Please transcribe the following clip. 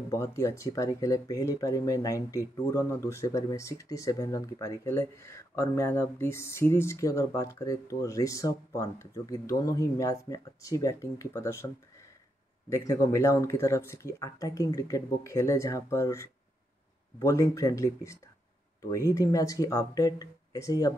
बहुत ही अच्छी पारी खेले। पहली पारी में 92 रन और दूसरी पारी में 67 रन की पारी खेले। और man of the series की अगर बात करें तो ऋषभ पंत, जो कि दोनों ही मैच में अच्छी बैटिंग की प्रदर्शन देखने को मिला उनकी तरफ से कि अटैकिंग क्रिकेट वो खेले जहां पर bowling friendly pitch था। तो यही थी मैच की अपडेट। ऐसे ही।